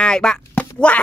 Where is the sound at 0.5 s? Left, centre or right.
Left.